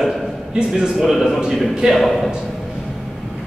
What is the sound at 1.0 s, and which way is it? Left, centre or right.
Speech, centre.